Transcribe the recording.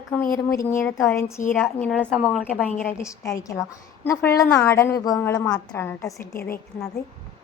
ഈ ഒരു മുരിങ്ങയില തോരൻ, ചീര ഇങ്ങനെയുള്ള സംഭവങ്ങളൊക്കെ ഭയങ്കരമായിട്ട് ഇഷ്ടമായിരിക്കുമല്ലോ. ഇന്ന് ഫുള്ള് നാടൻ വിഭവങ്ങൾ മാത്രമാണ് കേട്ടോ സെറ്റ് ചെയ്തേക്കുന്നത്.